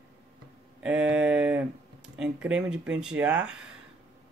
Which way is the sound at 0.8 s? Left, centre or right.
Centre.